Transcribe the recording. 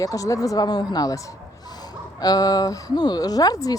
Я кажу, ледве за вами угналась. Ну, жарт, звісно.